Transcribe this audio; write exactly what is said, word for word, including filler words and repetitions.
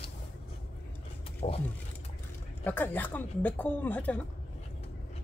어. 약간, 약간 매콤하지 않아?